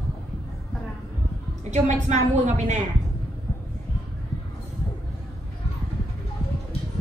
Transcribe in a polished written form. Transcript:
5 ចុះមិនស្មើ1មកពីណា?